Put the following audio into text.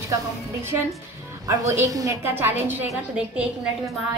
का कंपटीशन और वो 1 मिनट का चैलेंज रहेगा। तो देखते हैं 1 मिनट में माँ।